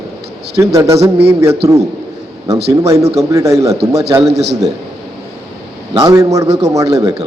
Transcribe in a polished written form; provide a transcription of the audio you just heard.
Still, that doesn't mean we are through. ನಮ್ಮ cinema ಇನ್ನೂ complete ಆಗಿಲ್ಲ, ತುಂಬ ಚಾಲೆಂಜಸ್ ಇದೆ. ನಾವೇನು ಮಾಡಬೇಕೋ ಮಾಡಲೇಬೇಕಲ್ಲ.